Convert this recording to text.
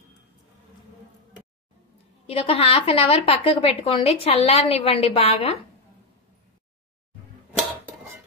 ఇది ఒక half an hour పక్కకు పెట్టుకోండి, చల్లారనివ్వండి బాగా.